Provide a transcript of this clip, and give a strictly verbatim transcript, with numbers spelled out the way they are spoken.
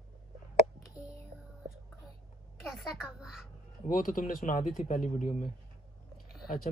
की और कोई कैसा कौवा। वो तो तुमने सुना दी थी पहली वीडियो में। अच्छा।